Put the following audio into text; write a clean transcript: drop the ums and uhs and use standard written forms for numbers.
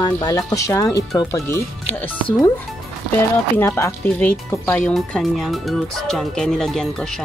Balak ko siyang i-propagate soon. Pero pinapa-activate ko pa yung kanyang roots dyan. Kaya nilagyan ko siya.